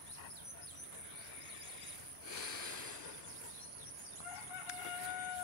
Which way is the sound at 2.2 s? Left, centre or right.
Right.